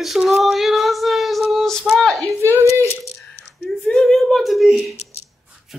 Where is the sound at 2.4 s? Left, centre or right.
Right.